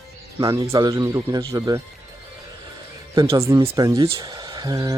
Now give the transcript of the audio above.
Na nich zależy mi również, żeby ten czas z nimi spędzić.